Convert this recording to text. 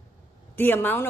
The amount